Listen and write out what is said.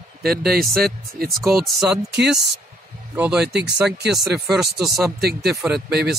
Then they said it's called Sunkiss, although I think Sunkiss refers to something different, maybe